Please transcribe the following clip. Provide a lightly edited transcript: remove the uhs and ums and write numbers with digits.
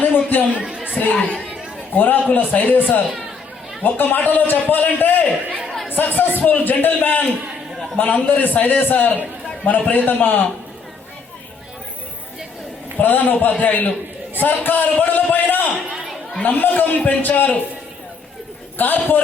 ముత్యం శ్రీ కోరాకుల సైదే సార్. ఒక్క మాటలో చెప్పాలంటే successful gentle man మనందరి సైదే సార్, మన ప్రియతమ ప్రధానోపాధ్యాయులు. సర్కారు బడుల పైన నమ్మకం పెంచారు. కార్పొరేట్.